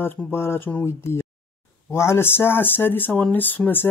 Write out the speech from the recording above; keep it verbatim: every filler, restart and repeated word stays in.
مباراة ودية. وعلى الساعة السادسة والنصف مساء.